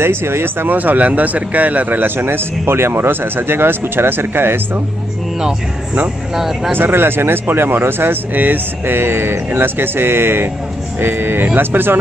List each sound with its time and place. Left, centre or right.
0.0 s speech: right
0.7 s speech: right
2.1 s speech: right
6.3 s speech: centre
6.7 s speech: right
8.9 s speech: right